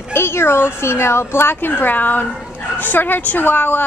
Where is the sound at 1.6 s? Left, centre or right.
Left.